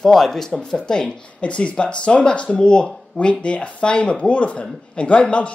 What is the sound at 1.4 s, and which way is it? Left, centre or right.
Speech, left.